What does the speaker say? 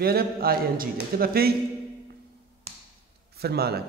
Verb ing دێتە بە پێی فرمانەکە.